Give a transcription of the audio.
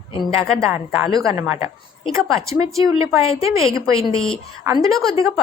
ఇందాక దాని తాలూకు అన్నమాట. ఇక పచ్చిమిర్చి ఉల్లిపాయ అయితే వేగిపోయింది. అందులో కొద్దిగా.